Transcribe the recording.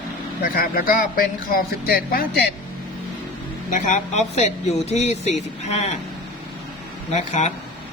นะครับ แล้วก็เป็นขอบ 17 กว้าง 7 นะครับ ออฟเซ็ตอยู่ที่ 45 นะครับ